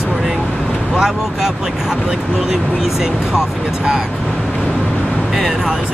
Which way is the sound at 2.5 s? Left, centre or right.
Centre.